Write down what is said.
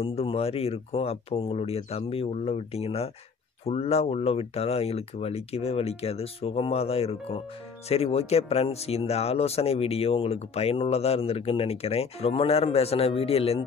நொந்து மாதிரி இருக்கும். அப்போ உங்களுடைய தம்பி உள்ளே விட்டிங்கன்னா ஃபுல்லாக உள்ளே விட்டாலும் அவங்களுக்கு வலிக்கவே வலிக்காது, சுகமாக தான் இருக்கும். சரி, ஓகே ஃப்ரெண்ட்ஸ், இந்த ஆலோசனை வீடியோ உங்களுக்கு பயனுள்ளதாக இருந்திருக்குன்னு நினைக்கிறேன். ரொம்ப நேரம் பேசின வீடியோ லென்த்.